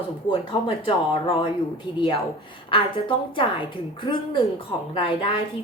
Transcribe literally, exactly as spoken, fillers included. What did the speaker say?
สมควรเข้ามาจ่อรออยู่ทีเดียว อาจจะต้องจ่ายถึงครึ่งหนึ่งของรายได้ที่